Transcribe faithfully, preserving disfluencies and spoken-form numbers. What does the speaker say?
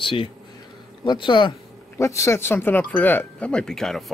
See, let's uh, let's set something up for that. That might be kind of fun.